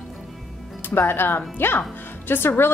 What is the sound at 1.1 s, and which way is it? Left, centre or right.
A woman's voice, left.